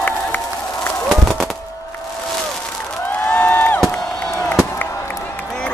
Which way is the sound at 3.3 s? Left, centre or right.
Left.